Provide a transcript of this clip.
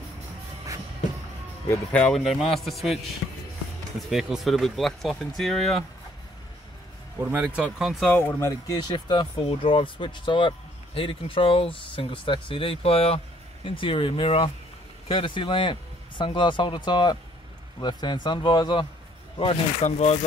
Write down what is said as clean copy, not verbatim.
We have the power window master switch. This vehicle's fitted with black cloth interior, automatic type console, automatic gear shifter, four-wheel drive switch type, heater controls, single stack CD player, interior mirror, courtesy lamp, sunglass holder type, left hand sun visor, right hand sun visor.